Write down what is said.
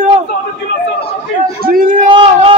Algérie.